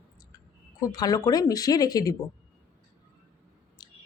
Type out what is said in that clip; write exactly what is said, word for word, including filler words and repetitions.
খুব ভালো করে মিশিয়ে রেখে দিব।